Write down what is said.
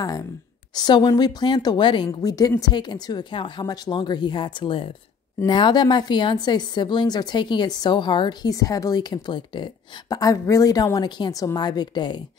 So when we planned the wedding, we didn't take into account how much longer he had to live. Now that my fiance's siblings are taking it so hard, he's heavily conflicted. But I really don't want to cancel my big day.